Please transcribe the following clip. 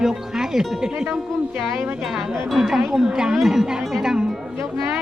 ยกให้เลย ไม่ต้องกุ้มใจว่าจะหาเงิน ไม่ต้องกุ้มใจนะไม่ต้อง ยกให้